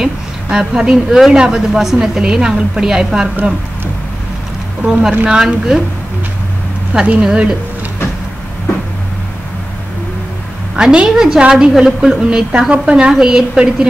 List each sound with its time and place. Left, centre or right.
0.0 s a woman's voice: centre
5.2 s a woman's voice: centre
6.9 s a woman's voice: centre
10.8 s a woman's voice: centre